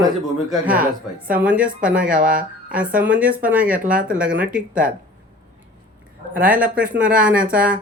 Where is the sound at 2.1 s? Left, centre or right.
Right.